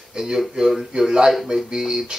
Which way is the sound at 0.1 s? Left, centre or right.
Centre.